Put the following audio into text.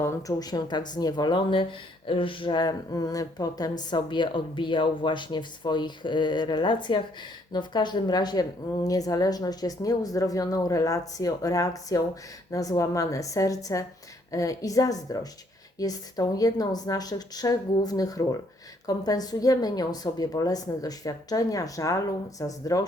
On czuł się tak zniewolony, że potem sobie odbijał właśnie w swoich relacjach. No w każdym razie niezależność jest nieuzdrowioną reakcją na złamane serce i zazdrość jest tą jedną z naszych trzech głównych ról. Kompensujemy nią sobie bolesne doświadczenia żalu, zazdrości.